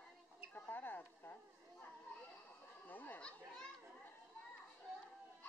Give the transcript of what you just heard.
Fica parado, tá? Não mexe.